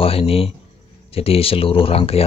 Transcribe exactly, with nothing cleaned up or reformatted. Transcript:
Ini jadi seluruh rangkaian.